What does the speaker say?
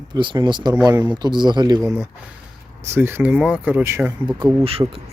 Плюс-мінус нормальному. Тут взагалі воно цих нема, коротше, боковушок.